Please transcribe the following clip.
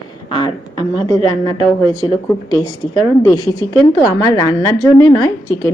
আর আমাদের রান্নাটাও হয়েছিল খুব টেস্টি, কারণ দেশি চিকেন তো আমার রান্নার জন্যে নয়, চিকেন।